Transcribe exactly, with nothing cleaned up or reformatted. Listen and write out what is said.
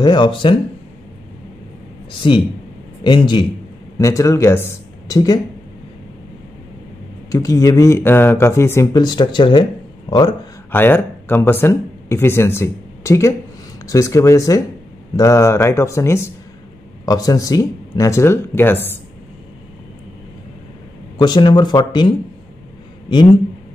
है option C N G, natural gas, ठीक है, क्योंकि ये भी काफ़ी सिंपल स्ट्रक्चर है और higher combustion efficiency, ठीक है। सो इसके वजह से the right option is option C, natural gas. Question number fourteen, in.